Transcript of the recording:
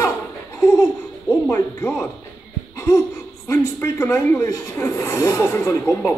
Oh my God! I'm speaking English! モンストセンサーにこんばん。